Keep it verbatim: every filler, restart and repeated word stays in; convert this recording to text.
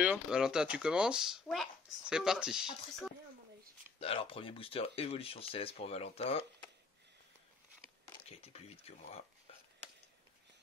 Valentin, tu commences? Ouais. C'est parti. Après, c'est bien, à mon avis. Alors, premier booster Évolution Céleste pour Valentin, qui a été plus vite que moi.